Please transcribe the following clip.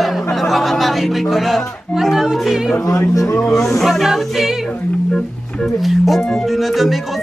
D'avoir un mari bricoleur. Boîte à outils, boîte à outils. Au cours d'une de mes grosses